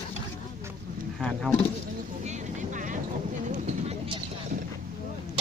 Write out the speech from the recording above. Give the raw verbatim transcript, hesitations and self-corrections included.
อาหารเฮา